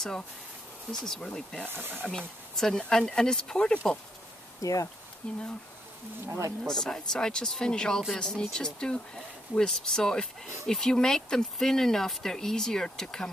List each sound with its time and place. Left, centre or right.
0.9 s speech: centre
1.7 s speech: right
2.0 s speech: centre
4.6 s speech: left
5.2 s speech: centre
6.2 s speech: right
6.6 s speech: centre